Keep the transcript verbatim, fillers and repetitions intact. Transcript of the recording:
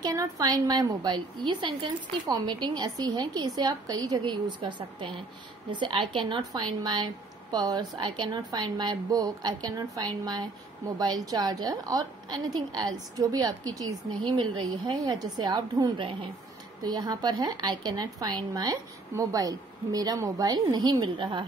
Can not find my mobile, ये sentence की formatting ऐसी है कि इसे आप कई जगह यूज कर सकते हैं। जैसे I can not find my purse, I can not find my book, I can not find my mobile charger और एनीथिंग एल्स, जो भी आपकी चीज़ नहीं मिल रही है या जिसे आप ढूंढ रहे हैं। तो यहाँ पर है I can not find my mobile, मेरा मोबाइल नहीं मिल रहा है।